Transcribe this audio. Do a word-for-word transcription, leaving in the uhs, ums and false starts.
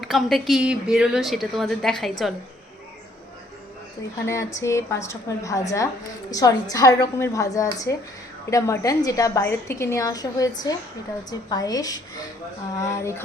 আউটকামটা কি বেরোলো সেটা তোমাদের দেখাই, চলো। তো এখানে আছে পাঁচ রকমের ভাজা, সরি চার রকমের ভাজা আছে। এটা মাটন যেটা বাইরের থেকে নিয়ে আসা হয়েছে, এটা হচ্ছে পায়েস, আর এখানে।